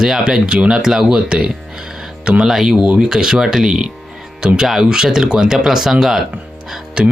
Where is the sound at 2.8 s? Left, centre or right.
Right.